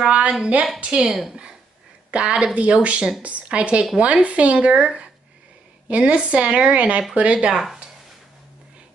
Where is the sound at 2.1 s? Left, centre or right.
Right.